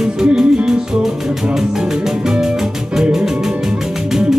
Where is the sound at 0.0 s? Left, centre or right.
Centre.